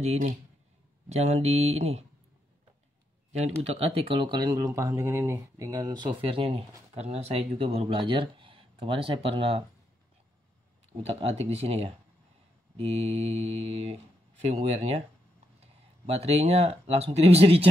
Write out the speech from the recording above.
Di ini, jangan di ini, jangan diutak-atik kalau kalian belum paham dengan ini, dengan softwarenya nih, karena saya juga baru belajar. Kemarin saya pernah utak-atik di sini ya, di firmware-nya, baterainya langsung tidak bisa dicas.